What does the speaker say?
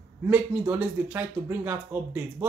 Make me always dey try to bring out updates. But